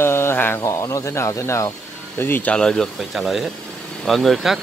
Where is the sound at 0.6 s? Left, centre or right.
Left.